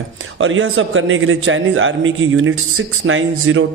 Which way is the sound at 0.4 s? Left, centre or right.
Right.